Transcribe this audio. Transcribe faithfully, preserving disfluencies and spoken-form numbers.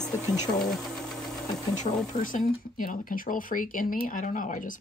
The control, the control person, you know, the control freak in me. I don't know. I just